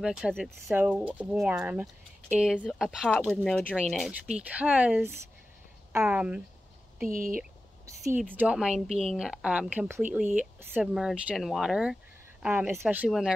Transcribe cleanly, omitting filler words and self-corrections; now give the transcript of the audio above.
Because it's so warm, is a pot with no drainage, because the seeds don't mind being completely submerged in water, especially when